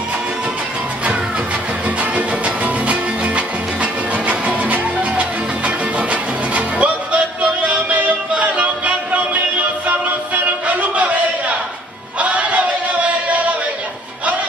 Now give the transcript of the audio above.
Cuando estoy a medio palo, canto medio sabrosero, Calupa bella, a la bella, bella, la bella, a la